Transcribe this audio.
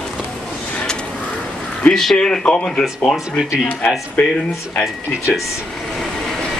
We share a common responsibility as parents and teachers.